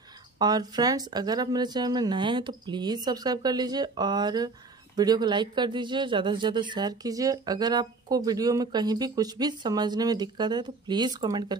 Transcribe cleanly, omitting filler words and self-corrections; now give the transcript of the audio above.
और फ्रेंड्स, अगर आप मेरे चैनल में नए हैं तो प्लीज़ सब्सक्राइब कर लीजिए और वीडियो को लाइक कर दीजिए, ज़्यादा से ज़्यादा शेयर कीजिए। अगर आपको वीडियो में कहीं भी कुछ भी समझने में दिक्कत है तो प्लीज़ कमेंट कर।